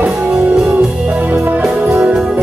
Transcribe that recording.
(no speech)